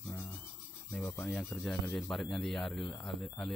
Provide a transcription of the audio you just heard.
Nah, ini bapaknya yang ngerjain paritnya di aliran.